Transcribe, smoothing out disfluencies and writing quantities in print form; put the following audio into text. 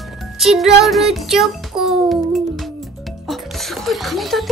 チロルチョコ。あ、すごい、組み立て。